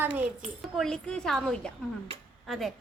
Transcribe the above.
ചേച്ചി കൊള്ളിക്ക് ക്ഷാമമില്ല. അതെ.